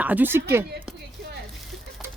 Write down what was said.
아주 쉽게. 예쁘게 키워야 돼.